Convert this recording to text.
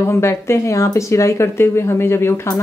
हम बैठते हैं यहाँ पे सिलाई करते हुए, हमें जब ये उठाना।